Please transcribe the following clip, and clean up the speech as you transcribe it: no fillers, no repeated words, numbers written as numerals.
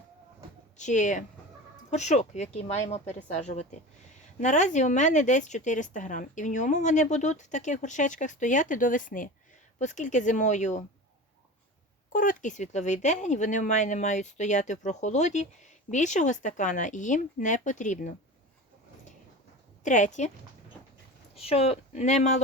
чи горшок, в який маємо пересаджувати. Наразі у мене десь 400 грам, і в ньому вони будуть в таких горшечках стояти до весни, оскільки зимою короткий світловий день, вони в мене мають стояти в прохолоді, більшого стакана їм не потрібно. Третє, що немало.